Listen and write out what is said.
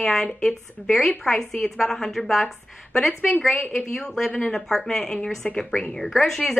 And it's very pricey. It's about 100 bucks, but it's been great if you live in an apartment and you're sick of bringing your groceries.